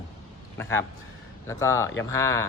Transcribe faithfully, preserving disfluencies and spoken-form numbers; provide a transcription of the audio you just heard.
นะครับ แล้วก็ Yamaha.